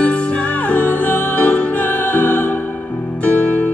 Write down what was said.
Shallow now.